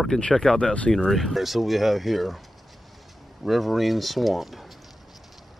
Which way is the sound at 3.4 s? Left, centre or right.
Centre.